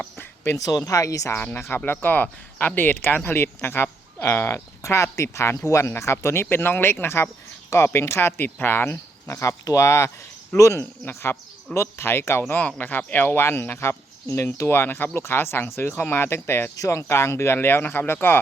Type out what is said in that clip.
เป็นโซนภาคอีสานนะครับ แล้วก็อัปเดตการผลิตนะครับ คราดติดผานพวนนะครับ ตัวนี้เป็นน้องเล็กนะครับ ก็เป็นคราดติดผานนะครับ ตัวรุ่นนะครับรถไถเก่านอกนะครับ L1 นะครับ1ตัวนะครับ ลูกค้าสั่งซื้อเข้ามาตั้งแต่ช่วงกลางเดือนแล้วนะครับ แล้วก็